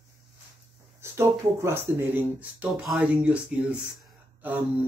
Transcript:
Stop procrastinating, stop hiding your skills.